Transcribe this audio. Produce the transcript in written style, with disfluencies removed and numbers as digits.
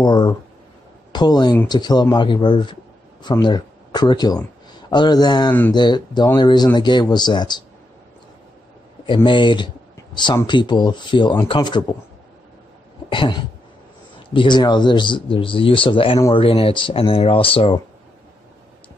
For pulling To Kill a Mockingbird from their curriculum. Other than the only reason they gave was that it made some people feel uncomfortable. Because, you know, there's the use of the N-word in it, and then it also